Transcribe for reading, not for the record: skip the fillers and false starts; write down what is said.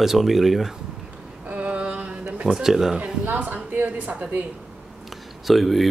It's 1 week already, meh? The maximum can last until this Saturday. So if we